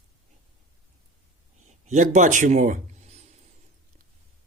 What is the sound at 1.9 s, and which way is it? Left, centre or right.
A man's voice, right.